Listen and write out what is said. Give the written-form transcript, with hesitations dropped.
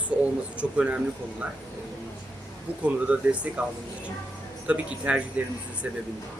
Olması çok önemli konular. Bu konuda da destek aldığımız için tabii ki tercihlerimizin sebebinden.